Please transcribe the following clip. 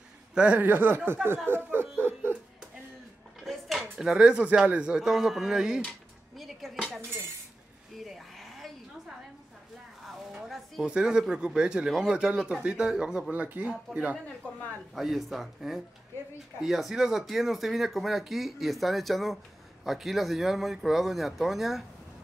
Está nerviosa. Nunca hablado por el este. En las redes sociales, ahorita vamos a ponerle ahí. Mire qué rica, mire. Mire, ay. No sabemos hablar. Ahora sí. Usted no se preocupe, échele. Vamos a echar la tortita y vamos a ponerla aquí. A ponerla en el comal. Ahí está, ¿eh? Qué rica. Y así los atiende, usted viene a comer aquí y están echando aquí la señora del Moño Colorado, doña Toña.